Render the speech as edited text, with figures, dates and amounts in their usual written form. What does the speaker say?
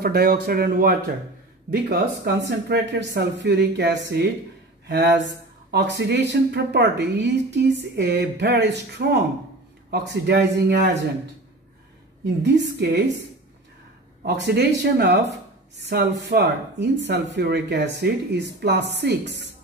Dioxide and water, because concentrated sulfuric acid has oxidation property. It is a very strong oxidizing agent. In this case, oxidation of sulfur in sulfuric acid is +6.